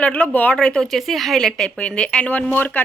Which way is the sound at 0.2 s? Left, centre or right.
Left.